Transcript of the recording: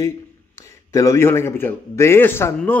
Te lo dijo el encapuchado. De esa no.